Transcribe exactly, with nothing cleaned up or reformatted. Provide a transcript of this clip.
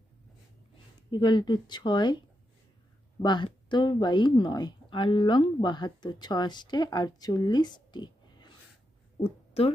Equal to ছয় বাহাত্তর by নয়, আট লং বাহাত্তর, ছ আষ্টে আটচল্লিশ টি। উত্তর।